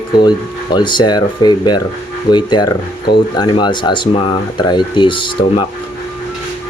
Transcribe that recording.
Cold, ulcer, fever, goiter, coat animals, asthma, arthritis, stomach.